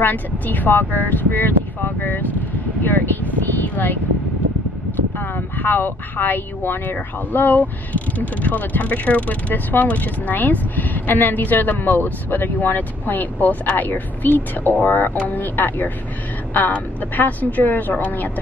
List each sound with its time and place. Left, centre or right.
0.0 s speech: left
5.2 s speech: left